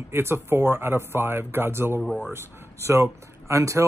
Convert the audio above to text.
It's a 4 out of 5 Godzilla roars. So until